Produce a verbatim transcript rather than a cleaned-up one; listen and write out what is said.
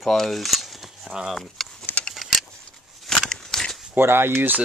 Close. Um, what I use